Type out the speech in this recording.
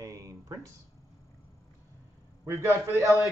Prince. We've got for the LA